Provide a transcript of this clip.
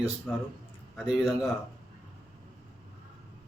చేస్తున్నారు. అదేవిధంగా.